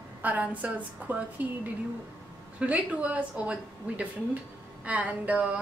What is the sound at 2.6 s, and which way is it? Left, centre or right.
A woman's voice, centre.